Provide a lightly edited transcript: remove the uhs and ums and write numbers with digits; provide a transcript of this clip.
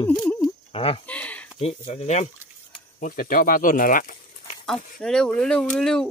นี่สาวแหลม มดกระเจาะบ่าวต้นนั่นละ เอา เร็วๆ เร็วๆ เร็วๆ